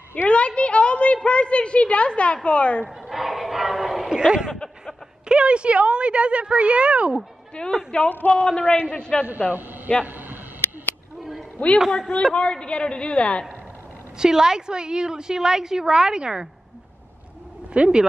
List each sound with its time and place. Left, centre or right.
0.3 s a woman's voice: left
3.1 s choir: centre
4.1 s a woman's voice: centre
5.3 s a woman's voice: right
7.6 s a woman's voice: left
8.1 s speech: left
8.4 s a woman's voice: centre
9.5 s a man's voice: right
10.0 s a sound: right
11.8 s speech: centre
12.4 s a woman's voice: left
14.1 s a woman's voice: centre
17.7 s a woman's voice: centre